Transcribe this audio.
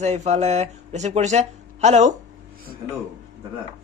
ইফালে ৰিচিভ কৰিছে। Hello'. Hello' দাদা।